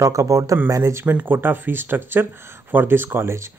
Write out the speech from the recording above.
Talk about the management quota fee structure for this college.